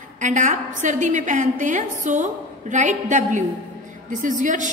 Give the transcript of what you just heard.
And आप सर्दी में पहनते हैं, so write W. This is your.